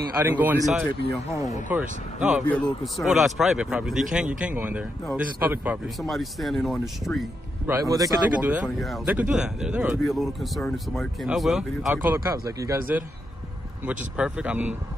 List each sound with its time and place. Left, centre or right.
0.1 s a man's voice: centre
7.6 s a man's voice: centre